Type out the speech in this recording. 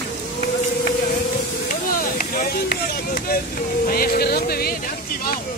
Ahí es que rompe bien, ¿eh?